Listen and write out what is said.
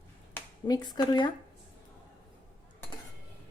Mix करूया.